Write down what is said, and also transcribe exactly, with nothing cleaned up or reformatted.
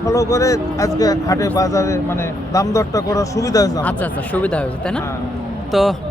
Follow করে আজকে হাটে বাজারে মানে দাম দরটা করার সুবিধা হয়েছে আমাদের। আচ্ছা আচ্ছা, সুবিধা হয়েছে তাই না? হ্যাঁ। তো।